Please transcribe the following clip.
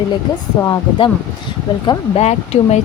ലേക്ക് സ്വാഗതം. Welcome back to my.